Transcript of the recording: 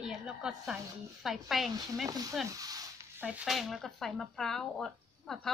เอียดแล้วก็ใส่แป้งใช่ไหมเพื่อนๆ ใส่แป้งแล้วก็ใส่มะพร้าว